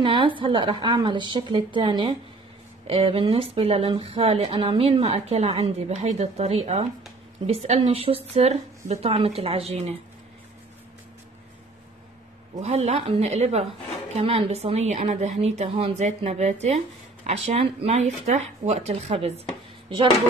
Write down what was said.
ناس هلا رح اعمل الشكل الثاني. بالنسبة للنخالة، أنا مين ما اكلها عندي بهيدي الطريقة بيسألني شو السر بطعمة العجينة. وهلا بنقلبها كمان بصينية أنا دهنيتها هون زيت نباتي عشان ما يفتح وقت الخبز. جربوا.